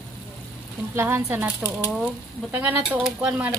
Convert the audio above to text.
Timplahan sa nato og butangan nato og kuan, mga.